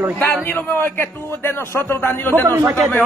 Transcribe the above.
Danilo mejor que tú, de nosotros, Danilo de nosotros mejor.